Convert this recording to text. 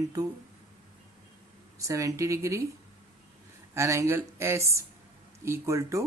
Into 70 degree and angle S equal to.